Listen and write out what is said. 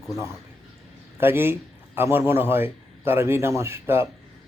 গুনাহ হবে। কাজেই আমার মনে হয় তারাবি নামাজটা।